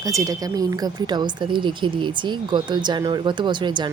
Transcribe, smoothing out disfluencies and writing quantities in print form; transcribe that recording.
যেটাকে আমি ইনকমপ্লিট অবস্থাতেই রেখে দিয়েছি গত বছরের।